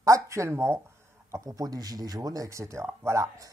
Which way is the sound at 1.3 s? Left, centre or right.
Right.